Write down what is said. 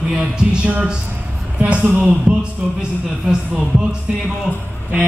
We have t-shirts, Festival of Books. Go visit the Festival of Books table.